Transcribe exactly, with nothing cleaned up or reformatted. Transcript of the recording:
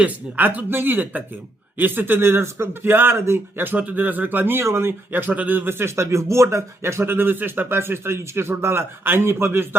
А тут не вірять таким. Якщо ти не розпіарений, якщо ти не розрекламірований, якщо ти не висиш на бігбордах, якщо ти не висиш на першій страничці журнала «Они побеждают».